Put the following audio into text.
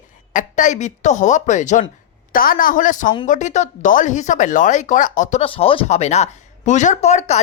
একটাই বৃত্ত হওয়া প্রয়োজন, তা না হলে সংগঠিত দল হিসাবে লড়াই করা অতটা সহজ হবে না। পুজোর পর।